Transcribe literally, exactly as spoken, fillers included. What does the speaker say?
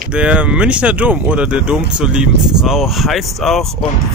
Der Münchner Dom oder der Dom zur lieben Frau heißt auch und